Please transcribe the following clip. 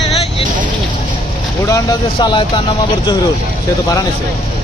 গোডাউনটা যে চালায় তার নাম আবার জহিরুল, সে তো ভাড়া নিছে।